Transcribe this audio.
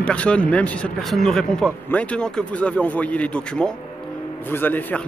Personne, même si cette personne ne répond pas. Maintenant que vous avez envoyé les documents, vous allez faire